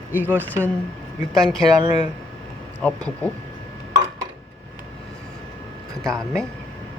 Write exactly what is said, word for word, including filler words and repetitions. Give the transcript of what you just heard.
이것은 일단 계란을 엎고 그 다음에.